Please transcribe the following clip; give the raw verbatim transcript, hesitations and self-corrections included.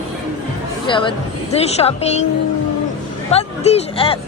જો, બધી શોપિંગ, બધી જ.